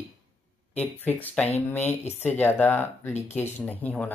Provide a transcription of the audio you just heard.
एक fix time में इससे ज़्यादा लीकेज नहीं होना।